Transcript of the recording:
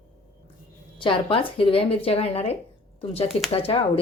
4-5 हिरव्या मिरच्या घालणार आहे, तुमच्या तिखटाच्या आवडी.